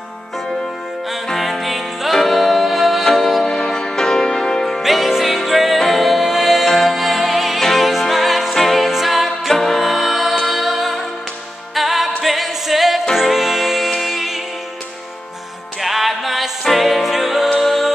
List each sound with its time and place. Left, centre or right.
1.3 s music: centre
3.0 s music: centre
4.6 s music: centre
6.6 s music: centre
6.9 s music: centre
15.8 s music: centre